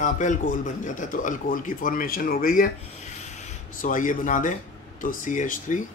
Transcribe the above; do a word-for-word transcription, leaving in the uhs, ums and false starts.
यहाँ पे अल्कोहल बन जाता है। तो अल्कोहल की फॉर्मेशन हो गई है। सो आइए बना दें। तो C H three.